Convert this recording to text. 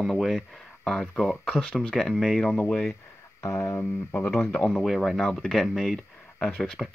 On the way. I've got customs getting made on the way. Well, I don't think they're on the way right now, but they're getting made. So expect